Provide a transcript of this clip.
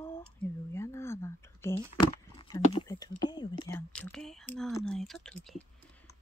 여기 하나하나 두 개, 양옆에 두 개, 여기 양쪽에 하나하나에서 두 개.